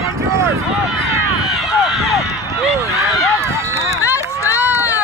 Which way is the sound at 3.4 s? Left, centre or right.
Right.